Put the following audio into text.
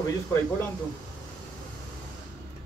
Ellos por ahí volando.